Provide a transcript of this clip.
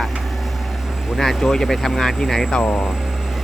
หัวหน้าโจจะไปทำงานที่ไหนต่อ